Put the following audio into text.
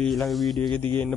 ඊළඟ වීඩියෝ එකේදී ගේන්න.